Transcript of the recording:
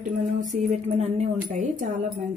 Vitamin C vitamin అన్నీ ఉంటాయి, చాలా మంచి.